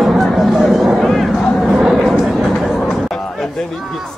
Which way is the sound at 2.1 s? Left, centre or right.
Centre.